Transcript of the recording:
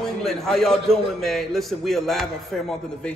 England, how y'all doing, man? Listen, we are live at Fairmount Innovation.